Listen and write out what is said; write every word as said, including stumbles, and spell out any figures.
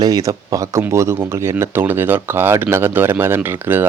இதை பார்க்கும்போது உங்களுக்கு என்ன தோணுது? ஏதோ ஒரு காடு நகர்ந்து வர மாதிரி தான் இருக்குது.